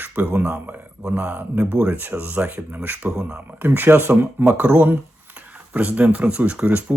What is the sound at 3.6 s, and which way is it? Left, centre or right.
Speech, right.